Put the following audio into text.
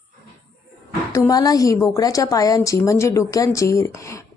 तुम्हाला ही बोकडाच्या पायांची म्हणजे डुक्यांची.